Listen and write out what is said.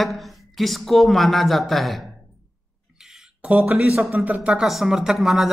किसको माना जाता है? खोखली स्वतंत्रता का समर्थक माना।